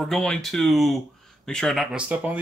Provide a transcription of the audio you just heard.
We're going to make sure I'm not going to step on